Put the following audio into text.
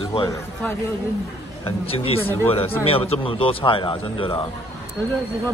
惠了，很经济实惠了，是没有这么多菜啦，真的啦。